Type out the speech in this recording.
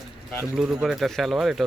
ব্লুর উপর এটা সালোয়ার, এটা।